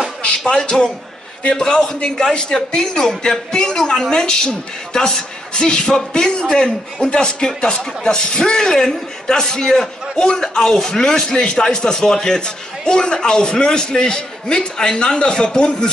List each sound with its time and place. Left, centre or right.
0.5 s a woman's voice: left